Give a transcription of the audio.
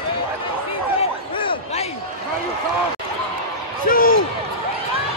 Shoot!